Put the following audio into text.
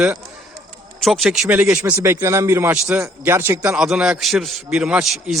Çok çekişmeli geçmesi beklenen bir maçtı. Gerçekten adına yakışır bir maç.